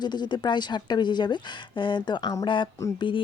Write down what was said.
যেতে যেতে প্রায় 7টা বেজে যাবে। তো আমরা বেরিয়ে।